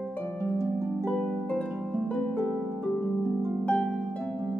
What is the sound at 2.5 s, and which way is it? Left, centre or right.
Harp, right.